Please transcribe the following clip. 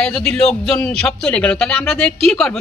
যদি লোকজন সব চলে গেল তাহলে আমরা যে কি করবো?